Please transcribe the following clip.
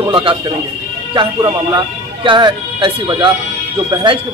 मुलाकात करेंगे। क्या है पूरा मामला, क्या है ऐसी वजह जो बहराइच के।